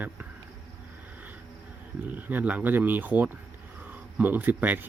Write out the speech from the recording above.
ครับ นี่ด้านหลังก็จะมีโค้ดหมง 18